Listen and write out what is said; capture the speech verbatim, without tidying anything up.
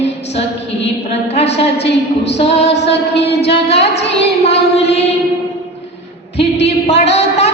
सखी प्रकाशाची कुस, सखी जगाची माऊली. थिटी पडता.